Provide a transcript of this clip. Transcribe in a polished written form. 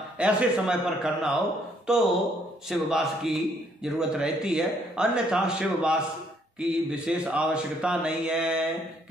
ऐसे समय पर करना हो तो शिववास की जरूरत रहती है, अन्यथा शिववास की विशेष आवश्यकता नहीं है।